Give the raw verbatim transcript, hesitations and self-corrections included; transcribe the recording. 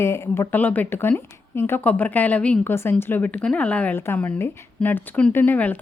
బుట్టలో పెట్టుకొని, ఇంకా కొబ్బరికాయలు అవి ఇంకో సంచిలో పెట్టుకొని అలా వెళ్తామండి. నడుచుకుంటూనే వెళ్తాం.